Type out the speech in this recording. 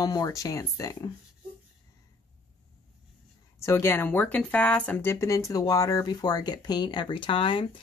One more chance thing. So again, I'm working fast. I'm dipping into the water before I get paint every time.